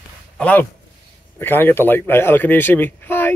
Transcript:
Hello. I can't get the light. Right, hello, can you see me? Hi.